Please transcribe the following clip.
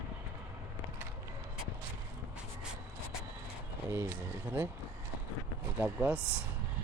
এই যে এখানে ডাব গাছ।